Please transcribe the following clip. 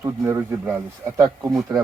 Тут не розібрались. А так кому треба.